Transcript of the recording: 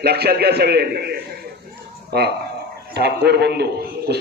लक्षात घ्या सगळ्यांनी. हा ठाकूर बंधू.